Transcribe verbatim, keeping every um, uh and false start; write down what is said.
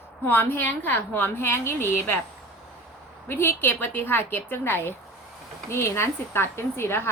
หอมแห้งค่ะ หอมแห้งอีหลีแบบ วิธีเก็บปฏิค่ะ เก็บจังได นี่นั้นสิตัดจังสีนะคะ